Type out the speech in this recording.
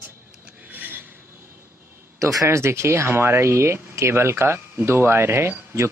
तो फ्रेंड्स देखिए, हमारा ये केबल का दो वायर है जो।